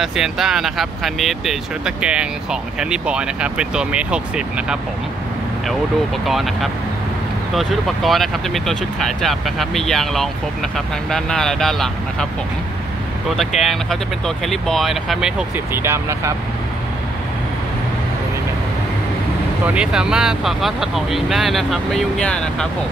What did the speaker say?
เซียนต้านะครับคันนี้ติดชุดตะแกรงของแคลรี่บอยนะครับเป็นตัว1.60 เมตรนะครับผมเดี๋ยวดูอุปกรณ์นะครับ ตัวชุดอุปกรณ์นะครับจะมีตัวชุดขาจับนะครับมียางรองครบนะครับทั้งด้านหน้าและด้านหลังนะครับผม ตัวตะแกรงนะครับจะเป็นตัวแคลรี่บอยนะครับ1.60 เมตรสีดำนะครับ ตัวนี้สามารถถอดเข้าถอดออกเองได้นะครับไม่ยุ่งยากนะครับผม